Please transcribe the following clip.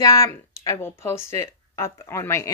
That I will post it up on my